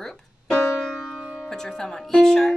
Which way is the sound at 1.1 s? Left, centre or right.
Left.